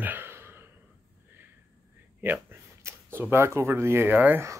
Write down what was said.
Yeah, so back over to the AI.